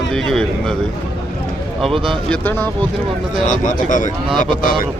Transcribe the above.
വരുന്നത്. അപ്പോൾ എത്രയാണ് ആ പോത്തിന് പറഞ്ഞത്? 46. 46.